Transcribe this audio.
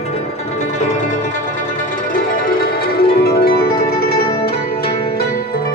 (no speech)